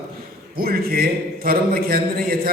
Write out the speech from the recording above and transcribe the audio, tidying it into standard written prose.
Bu ülkeyi tarımda kendine yeter.